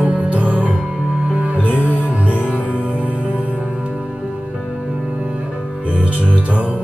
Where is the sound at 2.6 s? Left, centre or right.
Left.